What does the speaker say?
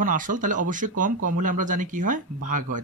আসল, তাহলে অবশ্যই কম, কম হলে আমরা জানি কি হয়, ভাগ হয়।